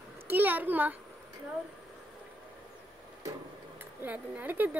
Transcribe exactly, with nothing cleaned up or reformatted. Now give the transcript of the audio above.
கீழே இருக்குமா? அது நடக்குது.